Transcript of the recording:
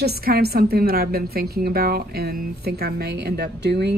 Just kind of something that I've been thinking about and think I may end up doing.